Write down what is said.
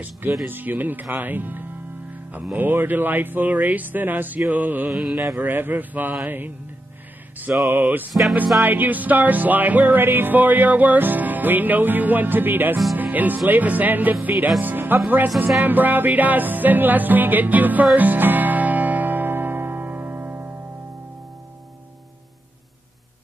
As good as humankind. A more delightful race than us you'll never ever find. So step aside, you star slime, we're ready for your worst. We know you want to beat us, enslave us and defeat us, oppress us and browbeat us, unless we get you first.